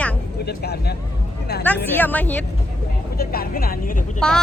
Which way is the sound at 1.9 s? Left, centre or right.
Centre.